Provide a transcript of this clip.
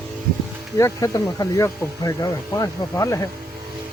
એક ખેતરમાં ખાલી એક પગ ભાગ આવે, પાંચ પગ હાલે છે.